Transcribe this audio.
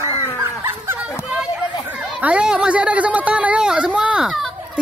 Ayo, masih ada kesempatan, ayo semua.